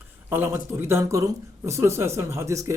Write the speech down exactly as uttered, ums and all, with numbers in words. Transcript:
আল্লাহ আমাদের তৌফিক দান করুন। রসুল সাল্লাম হাদিসকে।